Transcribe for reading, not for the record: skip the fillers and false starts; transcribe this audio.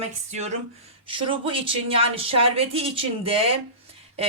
İstiyorum. Şurubu için, yani şerbeti için de.